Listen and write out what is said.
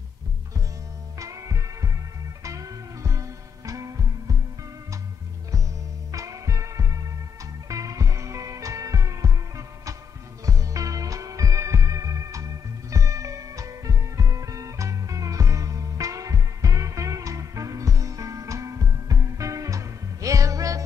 Every